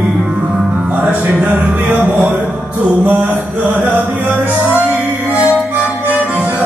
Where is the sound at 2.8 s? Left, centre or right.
Right.